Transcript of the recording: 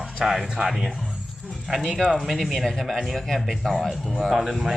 ใช่มันขาดนี่ไง อันนี้ก็ไม่ได้มีอะไรใช่ไหมอันนี้ก็แค่ไปต่อตัว ตอนเล่นไม้